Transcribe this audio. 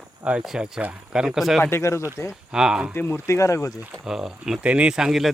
अच्छा, कारण ते पण कसं पाटेकरच होते आणि ते मूर्तिकारक होते. हो, मग त्यांनी सांगितलं.